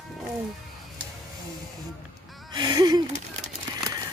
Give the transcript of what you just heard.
Oh.